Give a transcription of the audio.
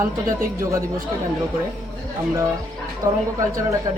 আন্তর্জাতিক যোগা দিবসকে কেন্দ্র করে আমরা তরঙ্গ কালচারাল।